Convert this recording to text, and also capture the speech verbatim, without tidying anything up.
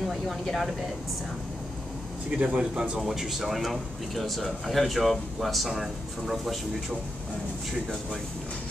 What you want to get out of it. So I think it definitely depends on what you're selling though, because uh, I had a job last summer from Northwestern Mutual. I'm sure you guys like, you know,